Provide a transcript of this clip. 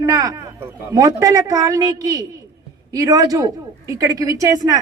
మొత్తల కాలనీకి ఈరోజు ఇక్కడికి విచ్చేసిన